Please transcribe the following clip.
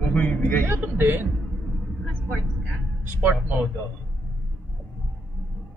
Bumibigay. Meron din. Naka-sports ka? Sport mode, oh.